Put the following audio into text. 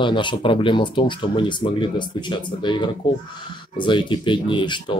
Наша проблема в том, что мы не смогли достучаться до игроков за эти 5 дней, что